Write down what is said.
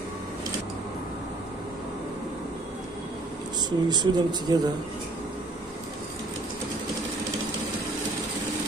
So you sew them together.